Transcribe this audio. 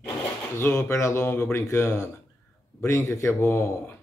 Zorra Pernalonga brincando. Brinca que é bom.